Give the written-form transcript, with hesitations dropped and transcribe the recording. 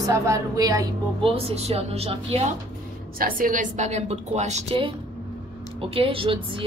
Savalou, ayibobo, se sè nou Jean Pierre. Sa se rès bagay m potko achte. Ok, jodi.